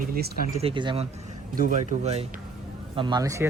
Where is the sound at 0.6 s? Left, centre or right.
Centre.